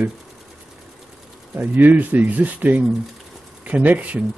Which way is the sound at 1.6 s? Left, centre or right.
Right.